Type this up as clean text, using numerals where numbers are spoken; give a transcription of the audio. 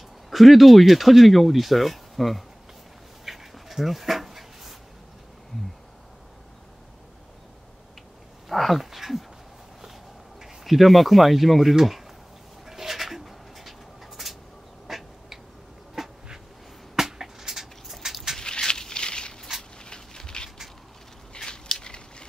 그래도 이게 터지는 경우도 있어요. 그래요? 딱 기대만큼 아니지만 그래도.